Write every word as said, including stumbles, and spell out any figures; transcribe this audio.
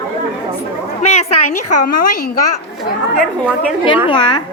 แม่สายนี่เขามาว่าอย่างก็ เขียนหัวเขียนหัว เขียนหัว